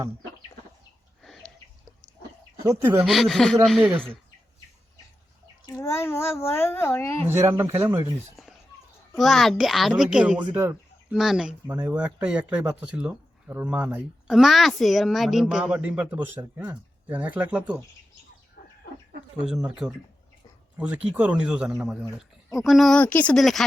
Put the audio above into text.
সত্যি ভাই, মুরগি ঠুকে রান নিয়ে গেছে। আমি যে রান্নাম খেলাম না, ওইটা নিচে। ও আর দিকে মুরগিটার মা নাই। মানে ও একটাই একটাই বাচ্চা ছিল, আর ওর মা নাই। ওর মা আছে, ওর মা ডিম মানে মা আবার ডিম পাড়তে বসছে আর কি। হ্যাঁ, একলা একলা তো, তো ওই জন্য আর কি ও যে কি করো নিজেও জানে না মাঝে মাঝে আর কি। ও কোনো কিছু দিলে খায়।